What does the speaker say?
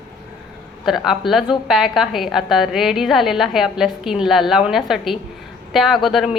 तर आपला जो पॅक आहे आता रेडी झालेला आहे आपल्या स्किनला लावण्यासाठी. त्या अगोदर मी